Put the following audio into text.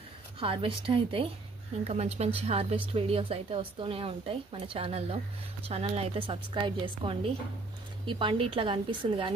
Harvest అయితే. ఇంకా మంచి మంచి హార్వెస్ట్ వీడియోస్ అయితే వస్తూనే ఉంటాయి మన ఛానల్లో. ఛానల్ని అయితే సబ్స్క్రైబ్ చేసుకోండి. ఈ పండు ఇట్లా కనిపిస్తుంది కానీ.